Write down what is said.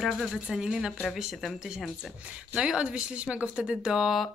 Naprawę wycenili na prawie 7000. No i odwieźliśmy go wtedy do